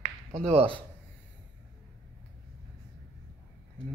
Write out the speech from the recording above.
¿Dónde vas?